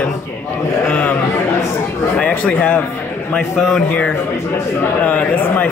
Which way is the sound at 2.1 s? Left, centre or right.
Left.